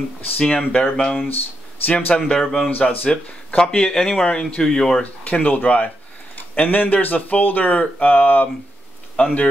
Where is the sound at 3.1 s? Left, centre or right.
Left.